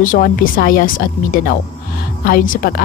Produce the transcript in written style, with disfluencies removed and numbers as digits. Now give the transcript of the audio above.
Luzon, Visayas at Mindanao. Ayon sa